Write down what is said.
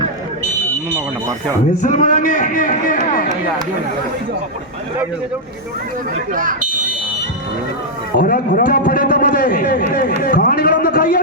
ഒന്നും നോക്കണ്ട, പറിച്ചോളാം. വിസിൽ മുഴങ്ങി. ഒരൊറ്റ പിടുത്തം മതി. കാണികളൊന്ന് കയ്യ.